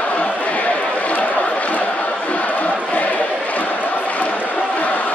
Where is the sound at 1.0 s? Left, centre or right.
Left.